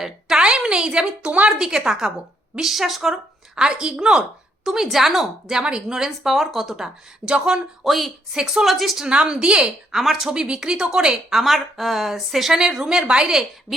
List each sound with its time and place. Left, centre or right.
0.0 s a sound: centre
0.4 s a woman's voice: centre
3.5 s a woman's voice: centre
5.5 s speech: centre
7.9 s a woman's voice: centre
8.3 s speech: centre
8.6 s a woman's voice: centre
9.0 s a woman's voice: centre
9.9 s a woman's voice: centre
10.2 s speech: centre